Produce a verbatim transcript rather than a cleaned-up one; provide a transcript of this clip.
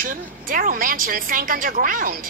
Daryl Mansion sank underground.